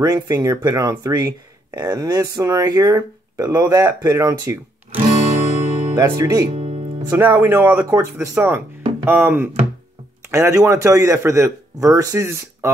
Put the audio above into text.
Ring finger, put it on 3. And this one right here, below that, put it on 2. That's your D. So now we know all the chords for the song. And I do want to tell you that for the verses,